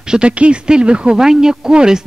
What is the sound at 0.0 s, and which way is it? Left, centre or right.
Speech, centre.